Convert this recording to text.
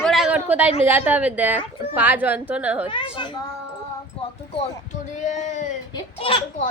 ওর এখন কোথায় নিয়ে যেতে হবে দেখ, ওর পা যন্ত্রণা হচ্ছে। কত কষ্ট রে, কত।